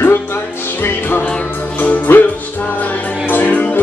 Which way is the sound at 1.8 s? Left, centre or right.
Left.